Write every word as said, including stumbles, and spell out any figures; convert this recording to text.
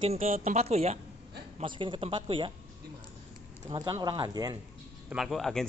Masukin ke tempatku ya. Masukin ke tempatku ya. Di mana? Teman kan orang agen. Temanku agen.